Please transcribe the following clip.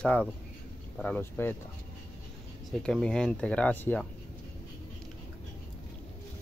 Para los betas. Así que, mi gente, gracias.